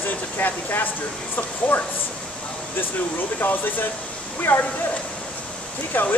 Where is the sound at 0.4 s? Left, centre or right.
Left.